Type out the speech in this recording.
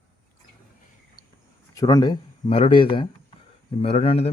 చూడండి, మెలోడీ అయితే ఈ మెలోడీ అనేది.